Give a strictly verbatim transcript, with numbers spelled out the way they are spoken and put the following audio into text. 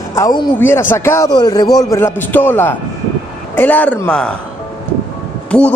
Aún hubiera sacado el revólver, la pistola, el arma. Pudo.